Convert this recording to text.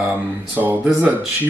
So this is a cheap